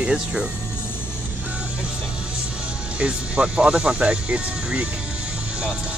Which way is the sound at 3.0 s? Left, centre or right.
Right.